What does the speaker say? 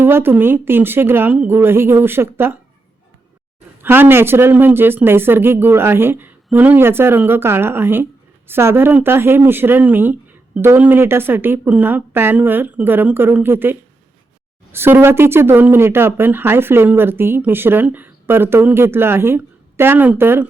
किंवा तुम्ही 300 ग्राम गूळही घेऊ शकता. हा नॅचरल म्हणजेच नैसर्गिक गूळ आहे, म्हणून याचा रंग काळा आहे. साधारणतः हे मिश्रण मी 2 मिनिटासाठी पुन्हा पॅनवर गरम करून घेते. सुरुवातीचे 2 मिनिटं आपण हाय फ्लेमवरती मिश्रण परतवून घेतलं आहे. त्यानंतर.